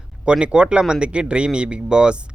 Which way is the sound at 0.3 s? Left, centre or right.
Right.